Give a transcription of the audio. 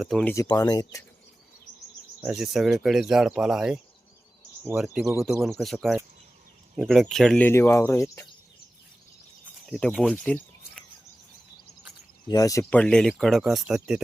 तोंडीची पानं आहेत. असे सगळीकडे झाडपाला आहे. वरती बघतो पण कसं काय. इकडं खेळलेली वावर आहेत, तिथं बोलतील. जे असे पडलेली कडक असतात तिथं.